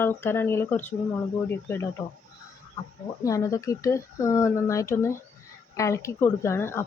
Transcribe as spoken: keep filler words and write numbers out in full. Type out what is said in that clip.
ആൾക്കാരാണെങ്കിൽ കുറച്ചുകൂടി മുളക് പൊടിയൊക്കെ ഇടാം കേട്ടോ. അപ്പോൾ ഞാനതൊക്കെ ഇട്ട് നന്നായിട്ടൊന്ന് ഇളക്കി കൊടുക്കുകയാണ്.